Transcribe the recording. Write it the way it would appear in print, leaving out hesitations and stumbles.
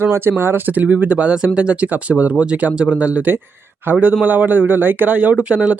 आजचे महाराष्ट्रातील विविध बाजार समित्यांचे कापसे बाजार भाव जे की आमच्यापर्यंत आले होते. हा व्हिडिओ तुम्हाला आवडला, व्हिडिओ लाईक करा. यूट्यूब चॅनलला.